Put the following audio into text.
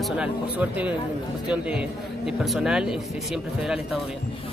Personal. Por suerte, en cuestión de personal, siempre Federal ha estado bien.